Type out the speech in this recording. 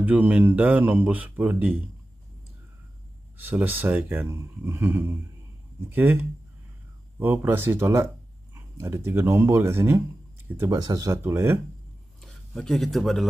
Minda nombor 10D. Selesaikan. Okey. Operasi tolak. Ada tiga nombor kat sini. Kita buat satu-satu lah ya. Okey, kita buat dalam.